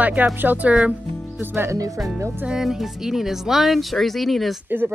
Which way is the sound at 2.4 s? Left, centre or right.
Centre.